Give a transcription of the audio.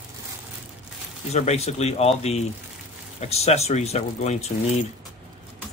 These are basically all the accessories that we're going to need.